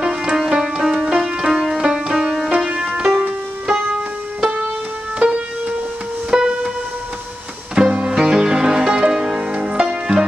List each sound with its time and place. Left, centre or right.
0.0 s music: right; by 2.5 s centre
2.5 s music: right
2.8 s music: centre
7.7 s music: right